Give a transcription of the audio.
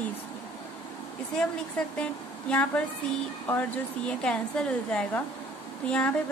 C square. इसे हम लिख सकते हैं, यहाँ पर c और जो c है कैंसिल हो जाएगा, तो यहाँ पे।